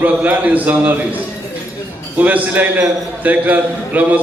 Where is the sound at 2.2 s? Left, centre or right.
Right.